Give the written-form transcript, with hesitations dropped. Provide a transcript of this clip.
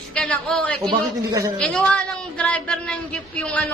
Ka na ko. Eh, O bakit hindi ka siya- Kinuha ng driver ng jeep yung ano.